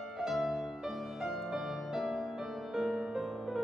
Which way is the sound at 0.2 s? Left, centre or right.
Centre.